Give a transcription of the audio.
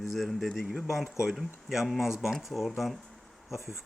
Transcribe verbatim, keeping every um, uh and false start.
Denizlerin dediği gibi bant koydum. Yanmaz bant. Oradan hafif.